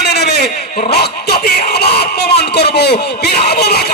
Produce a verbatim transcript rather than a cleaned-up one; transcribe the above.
নেবে, রক্ত দিয়ে আবার প্রমাণ করব। বীর আবু।